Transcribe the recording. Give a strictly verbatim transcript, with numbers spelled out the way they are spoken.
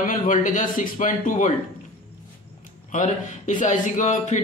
Normal voltage है six point two volt. और इस आईसी को फिट।